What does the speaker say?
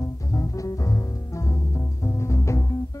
(no speech)